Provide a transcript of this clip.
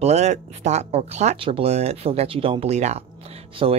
Blood stop or clot your blood so that you don't bleed out. So